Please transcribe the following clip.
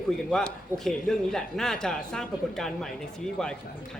คุยกันว่าโอเค เรื่องนี้แหละน่าจะสร้างปรากฏการณ์ใหม่ในซีรีส์วายของเมืองไทย